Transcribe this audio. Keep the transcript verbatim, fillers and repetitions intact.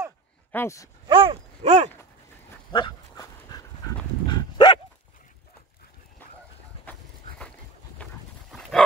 House.